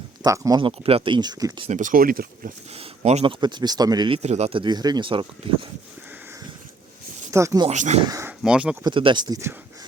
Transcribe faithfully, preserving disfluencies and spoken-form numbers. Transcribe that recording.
Так, можна купляти іншу кількість, не обов'язково літр купляти. Можна купити собі сто мілілітрів, дати дві гривні сорок копійок. Так, можна. Можна купити десять літрів.